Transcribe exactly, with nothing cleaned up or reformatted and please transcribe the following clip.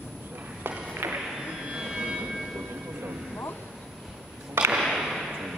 뭐?